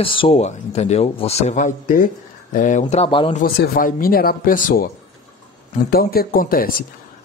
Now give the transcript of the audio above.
Pessoa, entendeu? Você vai ter um trabalho onde você vai minerar para pessoa. Então, o que acontece?